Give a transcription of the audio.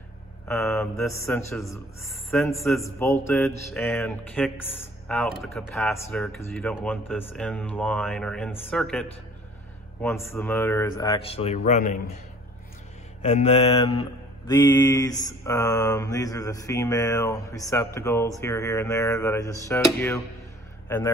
This senses voltage and kicks out the capacitor because you don't want this in line or in circuit once the motor is actually running. And then these are the female receptacles here, here, and there that I just showed you. And they're